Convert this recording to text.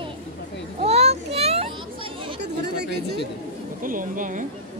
ওকে ধরে রেখেছে। কত লম্বা, হ্যাঁ।